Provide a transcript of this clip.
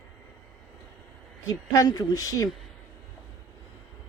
뒷판 중심.